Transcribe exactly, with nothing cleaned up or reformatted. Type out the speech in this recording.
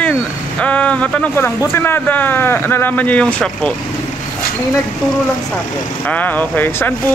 Ah, matanong ko lang, buti na da, nalaman niyo yung shop po. May nagturo lang sa akin. Ah, okay. Saan po?